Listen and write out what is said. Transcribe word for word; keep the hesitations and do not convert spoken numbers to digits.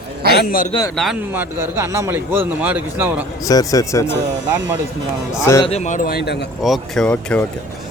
Don mark, Don மாட்டுக்காருக்கு அண்ணாமலைக்கு போகுது இந்த மாடு கிருஷ்ணாபுரம். சரி சரி சரி சரி. டான் மாடு வச்சுருக்காங்க. அதே மாடு வாங்கிட்டாங்க. Okay okay okay.